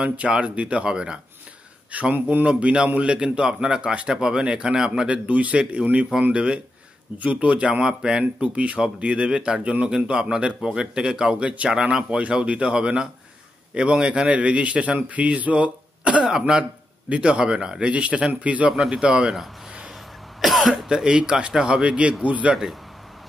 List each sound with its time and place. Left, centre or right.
0.0 s speech: right
1.9 s speech: right
2.4 s speech: right
5.0 s a man's voice: right
5.6 s speech: right
7.2 s a man's voice: right
7.8 s speech: centre
8.4 s a man's voice: right
11.7 s a man's voice: centre
16.3 s speech: centre
17.9 s a man's voice: right
18.9 s speech: right
20.3 s cough: centre
20.7 s a man's voice: centre; by 22.5 s right